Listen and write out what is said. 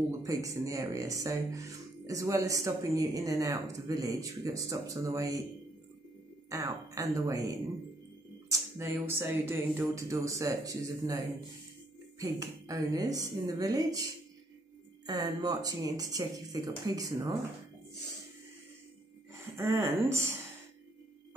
The pigs in the area. So as well as stopping you in and out of the village, we got stopped on the way out and the way in. They also doing door-to-door searches of known pig owners in the village and marching in to check if they got pigs or not. And